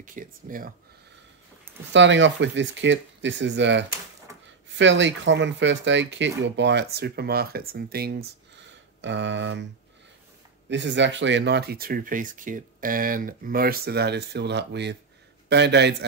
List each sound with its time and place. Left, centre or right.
0.0 s speech: right
1.9 s speech: right
10.7 s speech: right